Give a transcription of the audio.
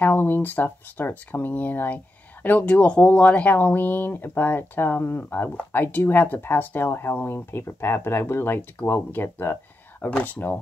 Halloween stuff starts coming in. I don't do a whole lot of Halloween, but I do have the Pastel Halloween paper pad, but I would like to go out and get the original.